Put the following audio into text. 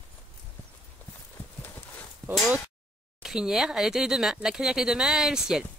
Oh, crinière, elle était les deux mains. La crinière avec les deux mains et le ciel.